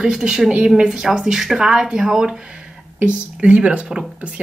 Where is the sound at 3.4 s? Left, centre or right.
Right.